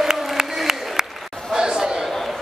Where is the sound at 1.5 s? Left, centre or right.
Centre.